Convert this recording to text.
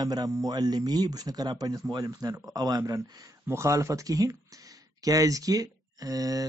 معلمی، بہٕ چھُس نہٕ کران پنٛنِس معلم سٕنٛدٮ۪ن اوامرن مخالفت کِہیٖنۍ، کیٛازِکہِ۔